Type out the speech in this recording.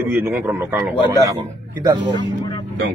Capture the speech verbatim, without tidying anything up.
Ye ɲɔgɔn kɔrɔ kan lɔ hɔrɔnya kɔnɔ. K'i da sɔgɔ. Donc.